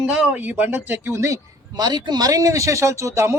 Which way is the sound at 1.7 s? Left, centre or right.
Right.